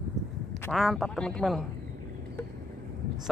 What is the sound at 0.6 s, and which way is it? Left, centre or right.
Speech, centre.